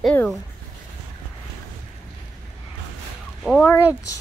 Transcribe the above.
Ooh. Orange.